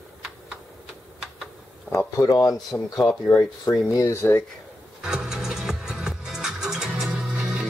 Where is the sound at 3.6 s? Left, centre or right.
Left.